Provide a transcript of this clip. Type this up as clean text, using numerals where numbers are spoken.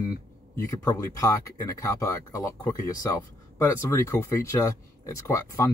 You could probably park in a car park a lot quicker yourself. But it's a really cool feature. It's quite fun.